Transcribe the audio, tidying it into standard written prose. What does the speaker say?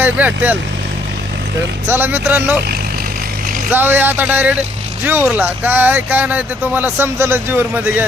भेटेल. तर चला मित्रांनो, जाऊया आता डायरेक्ट जीवरला. काय काय नाही ते तुम्हाला समजलं जीवरमध्ये.